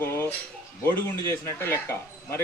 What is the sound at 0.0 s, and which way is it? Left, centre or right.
Cutlery, left.